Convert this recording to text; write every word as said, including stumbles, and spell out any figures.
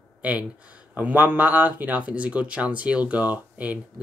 in. And Juan Mata, you know, I think there's a good chance he'll go in.